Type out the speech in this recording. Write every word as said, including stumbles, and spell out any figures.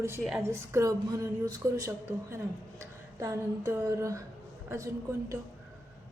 थोडीशी as a scrub म्हणून use करू शकतो, है ना. त्यानंतर अजून कोणतं?